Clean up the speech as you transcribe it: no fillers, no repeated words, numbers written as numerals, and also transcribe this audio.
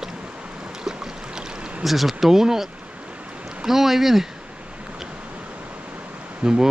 Se soltó uno. No, ahí viene. No puedo.